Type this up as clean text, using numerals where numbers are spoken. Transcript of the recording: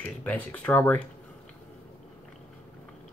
Basic strawberry.